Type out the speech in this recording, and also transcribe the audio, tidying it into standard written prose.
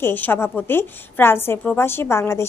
সভাপতি ফ্রান্সের প্রবাসী বাংলাদেশি।